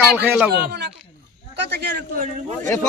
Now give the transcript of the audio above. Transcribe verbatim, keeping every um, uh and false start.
খেয়ে লাগবো। কথা।